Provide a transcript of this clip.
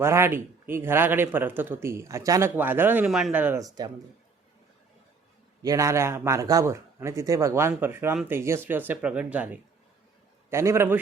वऱ्हाडी ही घराकडे परतत होती. अचानक वादळ निर्माण झालं रस्त्यामध्ये येणाऱ्या मार्गावर आणि तिथे भगवान परशुराम तेजस्वी असे प्रगट झाले. त्यांनी प्रभू.